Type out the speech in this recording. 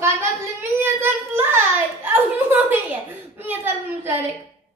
قناة ل100,000 like أو 100,000 مشترك.